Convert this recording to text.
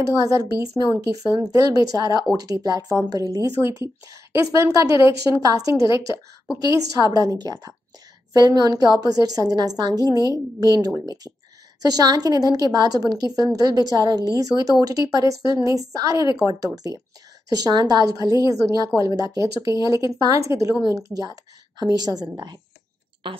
2020 में उनकी फिल्म दिल बेचारा OTT platform पर रिलीज हुई थी। इस फिल्म का direction casting director Mukesh Chhabra ने किया था। फिल्म में उनके ऑपोजिट संजना सांघी ने मेन रोल में थी। सुशांत के निधन के बाद जब उनकी फिल्म दिल बेचारा रिलीज हुई तो OTT पर इस फिल्म ने सारे रिकॉर्ड तोड़ दिए। सुशांत आज भले ही इस दुनिया को अलविदा कह चुके हैं, लेकिन फैंस के दिलों में उनकी याद हमेशा जिंदा है।